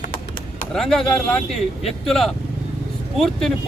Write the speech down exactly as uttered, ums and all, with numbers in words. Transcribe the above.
రంగా గారు లాంటి వ్యక్తుల స్ఫూర్తిని.